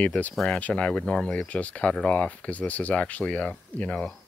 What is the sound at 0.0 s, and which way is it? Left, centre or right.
Speech, left.